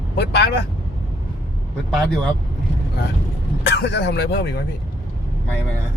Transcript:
เปิดปานปะ เปิดปานอยู่ครับ นะ จะทำอะไรเพิ่มอีกไหมพี่ ไม่นะ